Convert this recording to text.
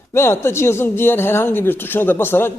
Veyahut da cihazın diğer herhangi bir tuşuna da basarak.